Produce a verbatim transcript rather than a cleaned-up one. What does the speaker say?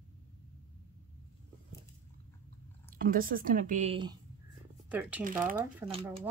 And this is gonna be thirteen dollars for number one.